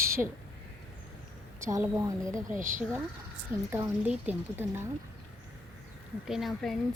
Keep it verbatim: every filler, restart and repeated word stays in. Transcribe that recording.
చాలా బాగుంది కదా ఫ్రెష్గా. ఇంకా ఉంది, తెంపుతున్నా. ఓకేనా ఫ్రెండ్స్?